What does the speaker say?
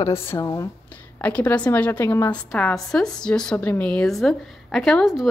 Coração. Aqui pra cima já tem umas taças de sobremesa. Aquelas duas.